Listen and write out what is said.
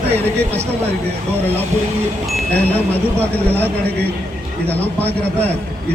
எனக்கே கஷ்டமா இருக்கு. டோரெல்லாம் பிடுங்கி எல்லாம் மது பாட்டில்களாக கிடக்கு. இதெல்லாம் பார்க்குறப்ப.